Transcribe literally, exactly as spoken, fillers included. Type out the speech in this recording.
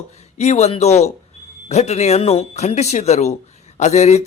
ಈ ಒಂದು ಘಟನೆಯನ್ನು ಖಂಡಿಸಿದರು. ಅದೇ ರೀತಿ.